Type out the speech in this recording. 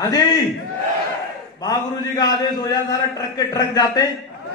हाँ जी, महागुरु जी का आदेश हो जाए सारा ट्रक के ट्रक जाते।